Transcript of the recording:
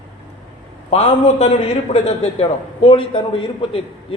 பாம்பு தன்னுடைய இருப்பிடத்தை தேடும், கோழி தன்னுடைய இருப்பிடத்தை.